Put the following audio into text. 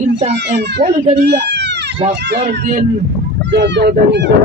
Bintang M Poli dari Bakorgin gagal dari.